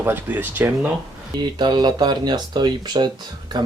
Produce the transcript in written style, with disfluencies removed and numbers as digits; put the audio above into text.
Gdy jest ciemno. I ta latarnia stoi przed